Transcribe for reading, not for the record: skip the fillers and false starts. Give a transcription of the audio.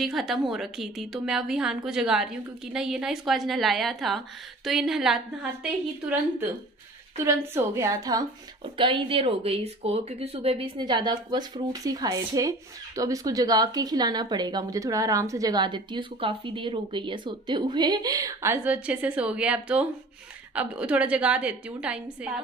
ख़त्म हो रखी थी। तो मैं अब विहान को जगा रही हूँ क्योंकि ना ये ना इसको आज नहलाया था तो ये नहाते ही तुरंत तुरंत सो गया था और कई देर हो गई इसको, क्योंकि सुबह भी इसने ज़्यादा बस फ्रूट्स ही खाए थे। तो अब इसको जगा के खिलाना पड़ेगा मुझे, थोड़ा आराम से जगा देती हूँ इसको, काफ़ी देर हो गई है सोते हुए। आज तो अच्छे से सो गया, अब थोड़ा जगा देती हूँ टाइम से।